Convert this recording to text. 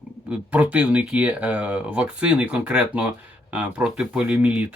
противники вакцини, конкретно проти поліомієліта.